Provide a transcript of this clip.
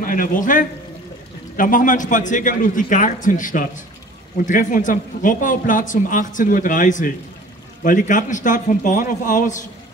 Einer Woche. Da machen wir einen Spaziergang durch die Gartenstadt und treffen uns am Robauplatz um 18:30 Uhr, weil die Gartenstadt vom Bahnhof aus